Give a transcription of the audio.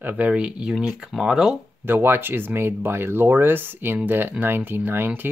A very unique model. The watch is made by Lorus in the 1990s.